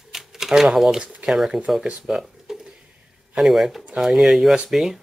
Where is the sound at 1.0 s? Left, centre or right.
Right.